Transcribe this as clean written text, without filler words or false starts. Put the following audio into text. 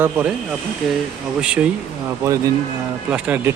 পরে আপনাকে অবশ্যই পরের দিন প্লাস্টার ডেট।